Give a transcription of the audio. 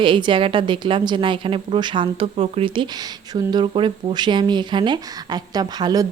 এই জায়গাটা দেখলাম যে না, এখানে পুরো শান্ত প্রকৃতি, সুন্দর করে বসে আমি এখানে একটা ভালো।